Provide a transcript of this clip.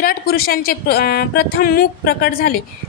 विराट पुरुषाचे प्रथम मुख प्रकट झाले.